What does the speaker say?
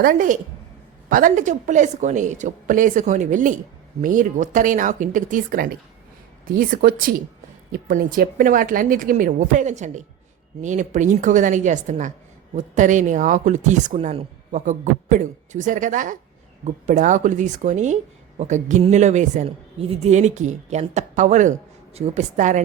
పదండి పదండి, చెప్పులేసుకొని వెళ్ళి మీరు ఉత్తరేణి ఆకు ఇంటికి తీసుకురండి. తీసుకొచ్చి ఇప్పుడు నేను చెప్పిన వాటిలన్నిటికీ మీరు ఉపయోగించండి. నేను ఇప్పుడు ఇంకొక దానికి చేస్తున్నా. ఉత్తరేణి ఆకులు తీసుకున్నాను ఒక గుప్పెడు, చూశారు కదా, గుప్పెడు ఆకులు తీసుకొని ఒక గిన్నెలో వేశాను. ఇది దేనికి, ఎంత పవర్ చూపిస్తారండి.